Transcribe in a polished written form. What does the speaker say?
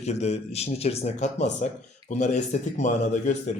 Şekilde işin içerisine katmazsak, bunları estetik manada gösterir.